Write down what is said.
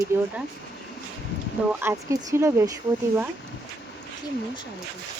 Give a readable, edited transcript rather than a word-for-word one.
ভিডিওটা। তো আজকে ছিল বৃহস্পতিবার। কি মশা।